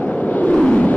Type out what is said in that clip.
(no speech)